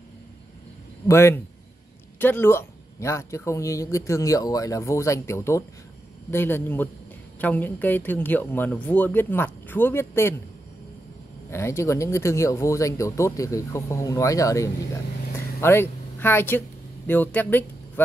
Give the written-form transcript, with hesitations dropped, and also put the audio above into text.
Bền, chất lượng nhá, chứ không như những cái thương hiệu gọi là vô danh tiểu tốt. Đây là một trong những cái thương hiệu mà vua biết mặt, chúa biết tên. Đấy, chứ còn những cái thương hiệu vô danh tiểu tốt thì không nói ra ở đây làm gì cả. Ở đây hai chiếc đều Technics.